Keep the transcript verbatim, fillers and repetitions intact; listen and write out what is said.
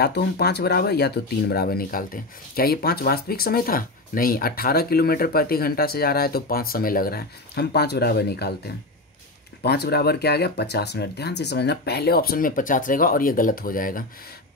या तो हम पाँच बराबर या तो तीन बराबर निकालते हैं। क्या ये पाँच वास्तविक समय था? नहीं, अट्ठारह किलोमीटर प्रति घंटा से जा रहा है तो पाँच समय लग रहा है। हम पाँच बराबर निकालते हैं। पाँच बराबर क्या आ गया? पचास मिनट। ध्यान से समझना, पहले ऑप्शन में पचास रहेगा और ये गलत हो जाएगा।